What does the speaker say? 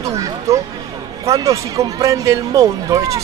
Adulto, quando si comprende il mondo e ci